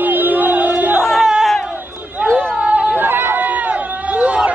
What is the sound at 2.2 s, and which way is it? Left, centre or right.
Chatter, left.